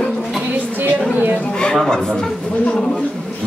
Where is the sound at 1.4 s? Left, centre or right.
Left.